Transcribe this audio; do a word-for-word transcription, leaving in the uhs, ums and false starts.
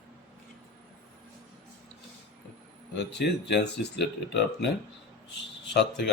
হচ্ছে gents slate, এটা আপনি সাত থেকে।